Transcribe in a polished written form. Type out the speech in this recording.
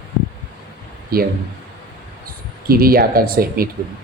เพียงกิริยาการเสพเมถุน